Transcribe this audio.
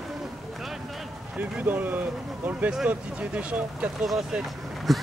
J'ai vu dans le best-of Didier Deschamps, 87.